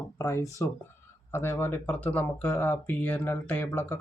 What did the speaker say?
പ്രൈസും അതേപോലെ ഇപ്പുറത്ത് നമുക്ക് PNL ടേബിളൊക്കെ.